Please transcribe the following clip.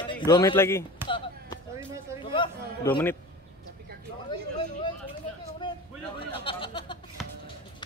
2 menit lagi. 2 menit.